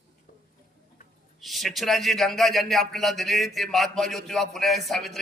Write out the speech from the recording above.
शिक्षणाची गंगा ज्यांनी आपल्याला दिली ते महात्मा ज्योतिबा फुले, सावित्री.